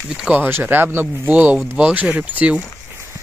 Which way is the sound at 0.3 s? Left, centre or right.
Right.